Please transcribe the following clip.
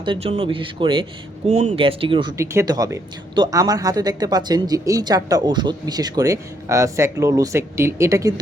জন্য বিশেষ করে কোন গ্যাস্ট্রিকের ওষুধটি খেতে হবে। তো আমার হাতে দেখতে পাচ্ছেন যে এই চারটা ওষুধ, বিশেষ করে সেকলো, লোসেকটিল, এটা কিন্তু